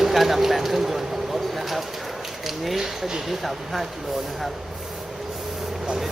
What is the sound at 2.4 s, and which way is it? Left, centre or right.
Speech, centre.